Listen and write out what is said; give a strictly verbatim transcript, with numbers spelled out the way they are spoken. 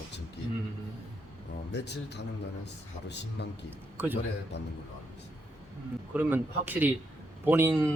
오천 끼. 음. 어, 며칠 타는 거는 하루 십만 끼. 그죠. 거래 받는 걸로 알고 있습니다. 음, 그러면 확실히 본인.